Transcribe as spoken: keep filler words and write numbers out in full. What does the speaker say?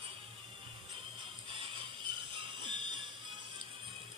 (no speech)